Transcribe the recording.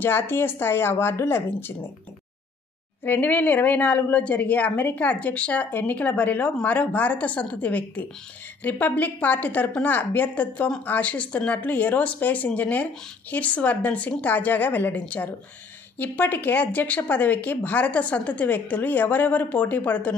జాతీయ స్థాయి అవార్డు లభించింది. 2024లో జరిగే అమెరికా అధ్యక్ష ఎన్నికల బరిలో మరో భారత సంతతి వ్యక్తి రిపబ్లిక్ పార్టీ తరపున అభ్యర్థిత్వం ఆశిస్తున్నట్లు ఏరోస్పేస్ ఇంజనీర్ హర్ష్ వర్ధన్ సింగ్ తాజాగా వెల్లడించారు. ఇప్పటికే అధ్యక్ష పదవికి భారత సంతతి వ్యక్తులు ఎవరెవరు పోటీ పడుతున్నారు?